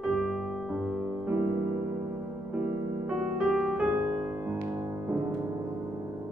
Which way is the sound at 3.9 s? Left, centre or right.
Right.